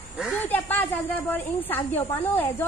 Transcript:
तूं ते 5,000 बर हिंग साक घेवपा न्हू हेजो.